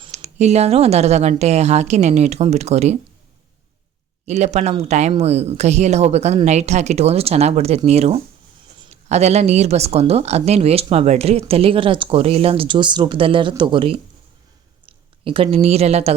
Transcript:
ಇಲ್ಲಾಂದ್ರೆ ಒಂದು ಅರ್ಧ ಗಂಟೆ ಹಾಕಿ ನೆನೆ ಇಟ್ಕೊಂಡು ಬಿಟ್ಕೋರಿ. ಇಲ್ಲಪ್ಪ ನಮ್ಗೆ ಟೈಮ್ ಕಹಿ ಎಲ್ಲ ಹೋಗ್ಬೇಕಂದ್ರೆ ನೈಟ್ ಹಾಕಿ ಇಟ್ಕೊಂಡ್ರೆ ಚೆನ್ನಾಗಿ ಬಿಡ್ತೈತೆ ನೀರು. ಅದೆಲ್ಲ ನೀರು ಬಸ್ಕೊಂಡು ಅದನ್ನೇನು ವೇಸ್ಟ್ ಮಾಡಬೇಡ್ರಿ, ತಲೆಗಾರ ಹಚ್ಕೋರಿ, ಇಲ್ಲಾಂದ್ರೆ ಜ್ಯೂಸ್ ರೂಪದಲ್ಲಾರ ತೊಗೋರಿ. ಈ ಕಡೆ ನೀರೆಲ್ಲ.